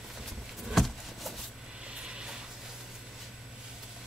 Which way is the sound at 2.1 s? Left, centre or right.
Centre.